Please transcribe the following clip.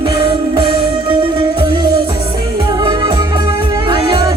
돌려주세요.